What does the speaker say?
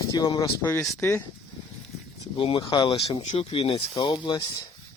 Хотів вам розповісти. Це був Михайло Шемчук, Вінницька область.